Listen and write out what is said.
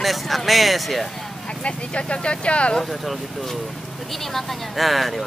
Agnes ya. Agnes dicocol-cocol. Oh, cocol gitu. Begini makannya. Nah, ini.